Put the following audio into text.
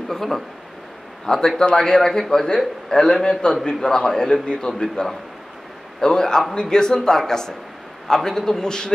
কখনো? হাত একটা লাগিয়ে রাখে, কয় যে এলেমে তদবির করা হয়, এলেম দিয়ে তদবির করা হয়। এবং আপনি গেছেন তার কাছে, আপনি কিন্তু মুশরিক।